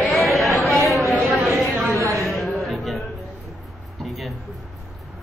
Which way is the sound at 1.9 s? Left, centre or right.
Right.